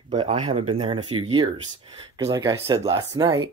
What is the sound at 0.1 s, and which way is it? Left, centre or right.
Speech, centre.